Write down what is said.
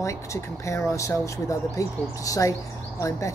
Like to compare ourselves with other people, to say, I'm better.